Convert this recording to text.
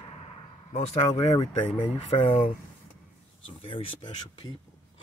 Most High over everything, man. You found some very special people.